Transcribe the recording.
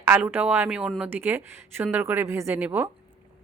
আলুটাও আমি অন্যদিকে সুন্দর করে ভেজে নেব।